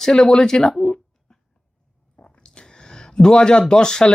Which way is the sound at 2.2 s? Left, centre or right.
Left.